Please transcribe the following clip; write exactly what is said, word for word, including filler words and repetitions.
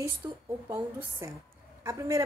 Cristo, o pão do céu. A primeira